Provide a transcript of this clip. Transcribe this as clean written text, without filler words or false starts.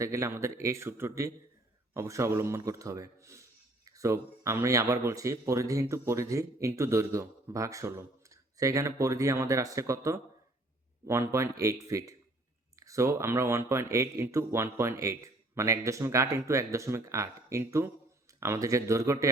গেলে আমাদের এই সূত্রটি অবশ্যই অবলম্বন করতে হবে। সো আমি আবার বলছি, পরিধি ইন্টু পরিধি ইন্টু দৈর্ঘ্য ভাগ 16। সো এখানে পরিধি আমাদের আসছে কত? 1.8 ফিট। সো আমরা 1.8 ইন্টু 1.8 মানে 1.8 ইন্টু 1.8 ইন্টু আমাদের যে দৈর্ঘ্যটি।